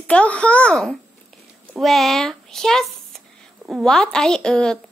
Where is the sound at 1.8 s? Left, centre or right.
Centre.